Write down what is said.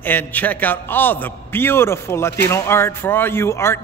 And check out all the beautiful Latino art for all you art